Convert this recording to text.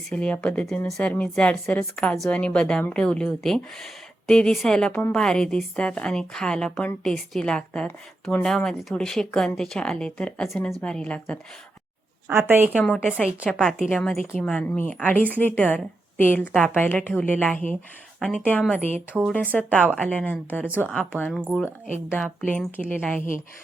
या पद्धतीनुसार मी जाडसरच काजू आणि बदाम ठेवले होते. ते दिसायला पण भारी दिसतात आणि खायला पण टेस्टी लागतात. तोंडामध्ये थोडेसे कण त्याचे आले तर अजूनच भारी लागतात. आता एका मोठ्या साईजच्या पातेल्यामध्ये किमान मी 2.5 लिटर तेल तापायला ठेवलेलं आहे आणि त्यामध्ये थोडंसं ताव आल्यानंतर जो आपण गूळ एकदा प्लेन केलेला आहे.